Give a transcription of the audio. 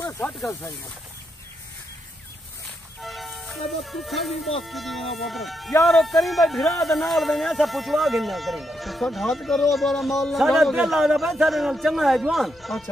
سٹ کر سائیں۔ ابا تساں کیوں بس کیتی ویندے پتر؟ یار، او کریم بھائی بھرا دے نال ویندے، اساں پچوا گھننا کریم بھائی۔ تساں گھات کرو، تہاݙا مال نہ ساݙا دل آہدا پئے، ساݙے نال چنڳا ہے جوان۔ اچھا۔